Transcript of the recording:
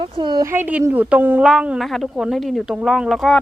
ก็คือให้ดินอยู่ตรงร่องนะคะ ทุกคนให้ดินอยู่ตรงร่องแล้วก็